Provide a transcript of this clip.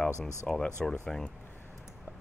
Thousands, all that sort of thing.